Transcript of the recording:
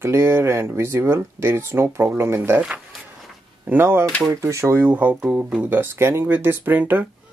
clear and visible. There is no problem in that. Now I'm going to show you how to do the scanning with this printer.